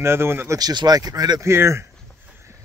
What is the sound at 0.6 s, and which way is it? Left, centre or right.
Speech, right.